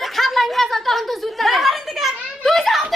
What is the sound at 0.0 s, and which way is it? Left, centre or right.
Snicker, centre.